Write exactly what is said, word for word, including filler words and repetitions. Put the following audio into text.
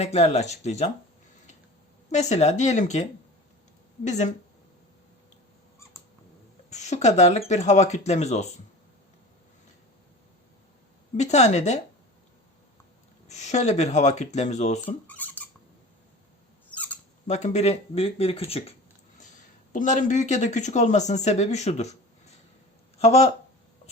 Örneklerle açıklayacağım. Mesela diyelim ki bizim şu kadarlık bir hava kütlemiz olsun. Bir tane de şöyle bir hava kütlemiz olsun. Bakın biri büyük, biri küçük. Bunların büyük ya da küçük olmasının sebebi şudur. Hava